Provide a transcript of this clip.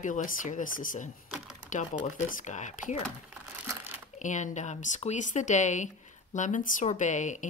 Fabulous here. This is a double of this guy up here. And Squeeze the Day, lemon sorbet,